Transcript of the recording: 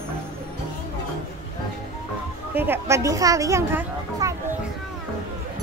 คุยกับสวัสดีค่ะหรือยังคะ สวัสดีค่ะ